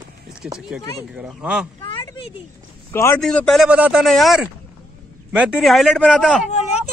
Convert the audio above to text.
इसके चक्के अक्के पक्के करा। हाँ काट दी तो पहले बताता ना यार, मैं तेरी हाईलाइट बनाता।